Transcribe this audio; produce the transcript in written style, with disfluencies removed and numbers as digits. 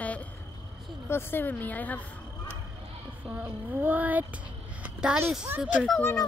Well, stay with me. I have what? That is super cool.